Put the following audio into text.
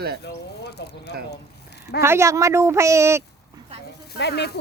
แหละ โอ้ย ขอบคุณครับผม เขาอยากมาดูพระเอก บ้านแม่ครู